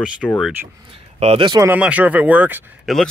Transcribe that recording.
Storage. This one, I'm not sure if it works. It looks